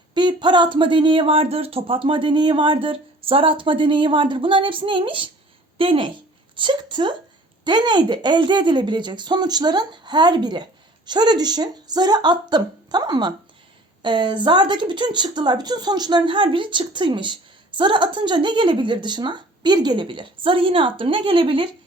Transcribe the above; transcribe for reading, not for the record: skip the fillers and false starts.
Bir para atma deneyi vardır, top atma deneyi vardır, zar atma deneyi vardır. Bunların hepsi neymiş? Deney. Çıktı, deneyde elde edilebilecek sonuçların her biri. Şöyle düşün, zarı attım, tamam mı? Zardaki bütün çıktılar, bütün sonuçların her biri çıktıymış. Zarı atınca ne gelebilir dışına? Bir gelebilir. Zarı yine attım, ne gelebilir?